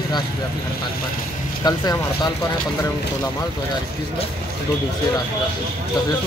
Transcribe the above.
राष्ट्रव्यापी हड़ताल पर हैं। कल से हम हड़ताल पर हैं। 15 एवं 16 मार्च 2021 में 2 दिवसीय राष्ट्रव्यापी।